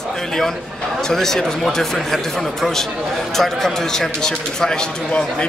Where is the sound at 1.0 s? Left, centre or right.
Centre.